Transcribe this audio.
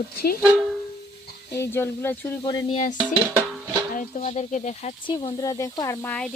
এই জলগুলো চুরি করে নিয়ে আসছি, আমি তোমাদেরকে দেখাচ্ছি বন্ধুরা দেখো। আর মা।